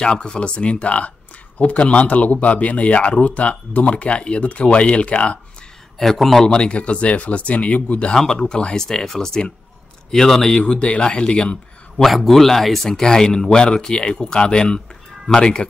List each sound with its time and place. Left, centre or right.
0.0 s speech: left
5.9 s speech: centre
6.4 s speech: left
8.1 s speech: centre
8.8 s speech: centre
10.6 s speech: left
12.0 s speech: centre
12.9 s speech: centre